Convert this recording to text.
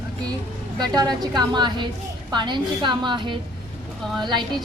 की गटाराची कामं आहेत, पाण्याची कामं आहेत, लाईटीची.